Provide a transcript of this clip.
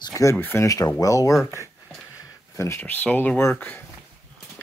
It's good. We finished our well work, finished our solar work.